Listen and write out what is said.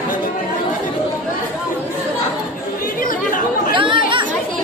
Jangan.